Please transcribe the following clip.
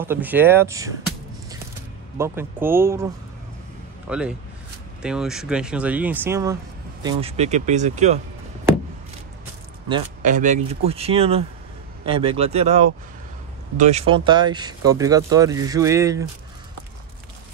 Porta-objetos, banco em couro. Olha aí, tem uns ganchinhos ali em cima, tem uns PQPs aqui, ó, né? Airbag de cortina, airbag lateral, dois frontais, que é obrigatório, de joelho.